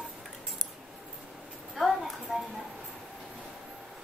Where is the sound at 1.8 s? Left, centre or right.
Centre.